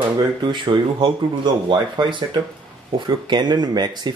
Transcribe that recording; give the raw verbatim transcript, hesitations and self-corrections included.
I'm going to show you how to do the Wi-Fi setup of your Canon Maxi.